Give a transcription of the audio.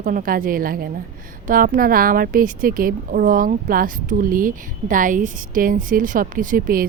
কোনো কাজেই লাগে না। তো আপনারা আমার পেজ থেকে রং প্লাস তুলি, ডাইস, স্টেনসিল সব কিছুই পেয়ে।